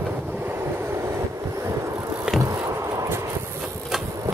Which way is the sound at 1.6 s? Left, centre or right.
Right.